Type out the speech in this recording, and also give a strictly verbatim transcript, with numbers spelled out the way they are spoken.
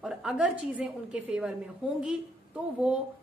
और अगर चीजें उनके फेवर में होंगी तो वो।